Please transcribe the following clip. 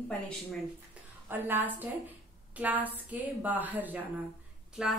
Punishment. और last है class के बाहर जाना। क्लास।